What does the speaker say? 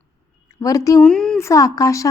वरती उंच आकाशात.